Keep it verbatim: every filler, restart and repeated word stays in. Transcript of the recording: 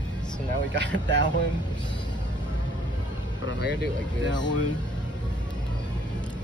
So now we got that one. Hold on, I gotta do it like this. That one.